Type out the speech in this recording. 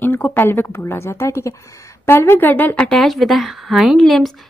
इनको पेल्विक बोला जाता है, ठीक है। Pelvic girdle attach with the hind limbs.